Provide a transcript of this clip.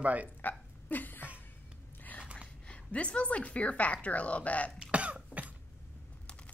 Bite. This feels like Fear Factor a little bit.